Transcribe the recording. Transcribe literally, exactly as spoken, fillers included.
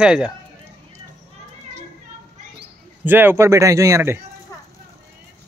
જા, જો ઉપર બેઠા, જો અહીંયા.